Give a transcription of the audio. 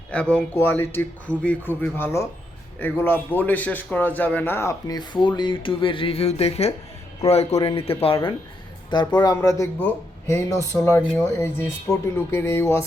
এবং কোয়ালিটি খুবই খুবই ভালো। এগুলো বলে শেষ করা যাবে না, আপনি ফুল ইউটিউবের রিভিউ দেখে ক্রয় করে নিতে পারবেন। তারপর আমরা দেখব হেইলো সোলার নিও, এই যে স্পোর্টি লুকের এই ওয়াচ।